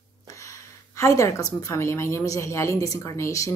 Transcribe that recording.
Hi there, Cosmic Family. My name is Yeshlaial in this incarnation.